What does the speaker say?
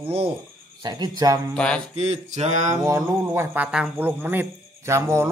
Saiki jam Saiki jam 8 luwih 40 menit. Jam 8.